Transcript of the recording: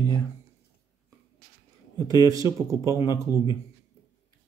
Это я все покупал на клубе.